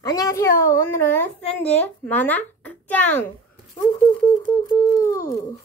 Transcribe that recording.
안녕하세요. 오늘은 샌즈 만화 극장. 우후후후후.